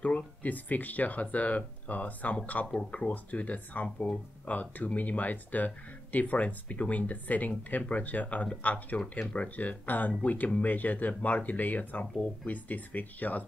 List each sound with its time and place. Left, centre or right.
0.0 s speech: left